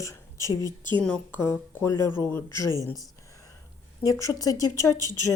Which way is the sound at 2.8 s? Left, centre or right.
Centre.